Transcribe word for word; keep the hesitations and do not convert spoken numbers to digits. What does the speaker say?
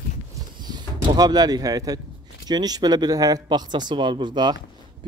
Baxa bilərik həyətə. Geniş belə bir həyət bağçası var burada.